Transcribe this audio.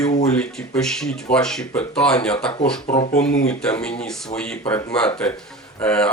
Віоліті, пишіть ваші питання, також пропонуйте мені свої предмети.